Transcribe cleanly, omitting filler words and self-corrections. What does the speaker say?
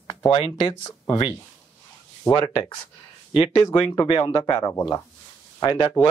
Point is V, vertex. It is going to be on the parabola, and that